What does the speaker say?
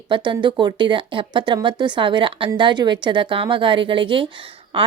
21 ಕೋಟಿ 79 ಸಾವಿರ ಅಂದಾಜು ವೆಚ್ಚದ ಕಾಮಗಾರಿಗಳಿಗೆ.